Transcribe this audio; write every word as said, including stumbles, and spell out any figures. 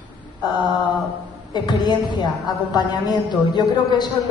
Uh, experiencia, acompañamiento. Yo creo que eso es.